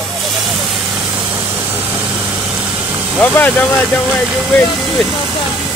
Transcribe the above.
Давай, давай, давай, давай, давай.